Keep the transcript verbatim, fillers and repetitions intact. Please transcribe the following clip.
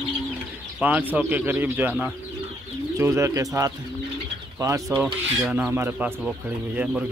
पाँच सौ के करीब जो है ना चूज़े के साथ पाँच सौ जो है ना हमारे पास वो खड़ी हुई है मुर्गी।